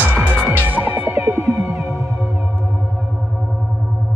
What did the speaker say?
(no speech)